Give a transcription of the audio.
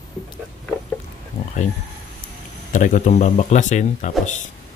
Okay. Try ko itong babaklasin, tapos.